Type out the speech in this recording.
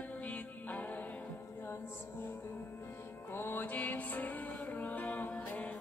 눈빛 알면서도 고집스러운 내.